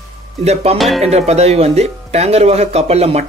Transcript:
இந்த பம்மன் என்ற பதவி வந்து டேங்கர் வகை கப்பலில்.